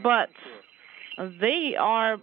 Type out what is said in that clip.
But they are.